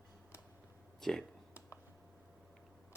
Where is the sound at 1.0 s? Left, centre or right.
Centre.